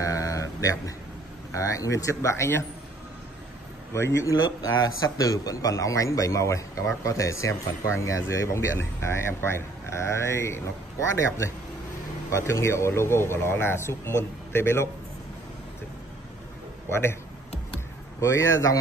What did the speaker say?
Đẹp này. Đấy, nguyên chất bãi nhá. Với những lớp sắt từ vẫn còn óng ánh bảy màu này, các bác có thể xem phản quang dưới bóng điện này. Đấy, em quay này. Đấy, nó quá đẹp rồi. Và thương hiệu logo của nó là Sub Montebello. Quá đẹp. Với dòng.